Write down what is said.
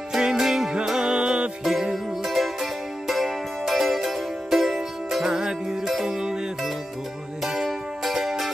Dreaming of you, my beautiful little boy.